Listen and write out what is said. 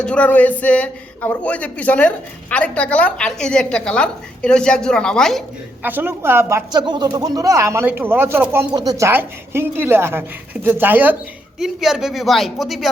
জোড়া রয়েছে। আবার ওই যে পিছনের আরেকটা কালার আর এই যে একটা কালার, এটা হচ্ছে এক জোড়া না ভাই? আসলে বাচ্চা কবুতর তো বন্ধুরা মানে একটু লড়াচড়া কম করতে চায়, হিংটিলা। যে যাই হোক, 3 পেয়ার বেবি ভাই, প্রতি পেয়ার।